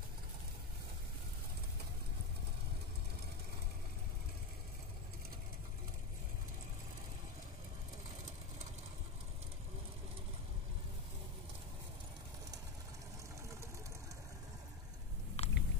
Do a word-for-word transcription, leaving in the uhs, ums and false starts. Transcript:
(no speech)